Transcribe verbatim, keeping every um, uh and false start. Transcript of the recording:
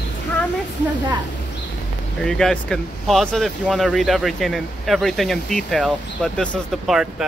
Thomas Knyvett. Here, you guys can pause it if you want to read everything in everything in detail, but this is the part that